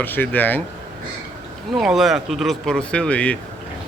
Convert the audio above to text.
Перший день. Ну, але тут розпоросили і.